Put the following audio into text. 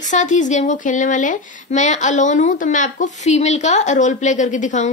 साथ ही इस गेम को खेलने वाले हैं। मैं अलोन हूँ तो मैं आपको फीमेल का रोल प्ले करके दिखाऊंगी।